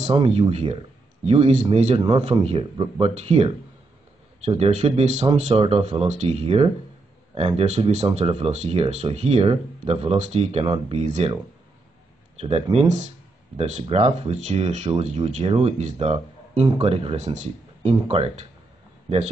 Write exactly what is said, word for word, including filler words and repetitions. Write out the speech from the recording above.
Some u here. U is measured not from here but here. So there should be some sort of velocity here and there should be some sort of velocity here. So here the velocity cannot be zero. So that means this graph which shows u zero is the incorrect relationship, incorrect. There